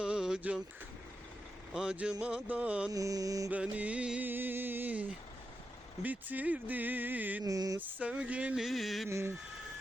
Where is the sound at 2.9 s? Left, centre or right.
Right.